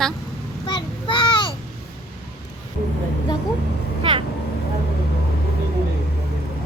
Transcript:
सांग. पर्पल. झाकू. हा.